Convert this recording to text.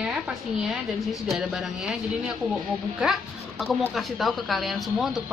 Ya pastinya, dan sini sudah ada barangnya. Jadi ini aku mau buka, aku mau kasih tahu ke kalian semua untuk